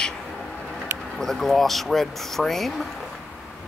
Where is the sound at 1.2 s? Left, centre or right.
Centre.